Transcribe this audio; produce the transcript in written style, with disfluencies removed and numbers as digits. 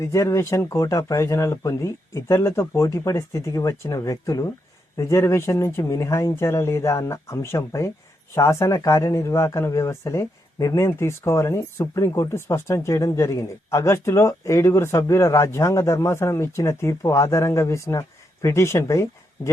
Reservation quota ప్రయోజనాలు పొంది ఇతరులతో పోటీపడే స్థితికి వచ్చిన వ్యక్తులు రిజర్వేషన్ నుంచి మినహాయించాలా లేదా అన్న అంశంపై శాసన కార్యనిర్వాహక వ్యవస్థలే నిర్ణయం తీసుకోవాలని సుప్రీంకోర్టు స్పష్టం చేయడం జరిగింది. ఆగస్టులో 7 సభ్యుల రాజ్యాంగ ధర్మాసనం ఇచ్చిన తీర్పు ఆధారంగా వేసిన పిటిషన్పై.